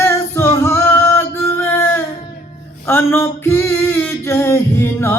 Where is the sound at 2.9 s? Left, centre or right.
Centre.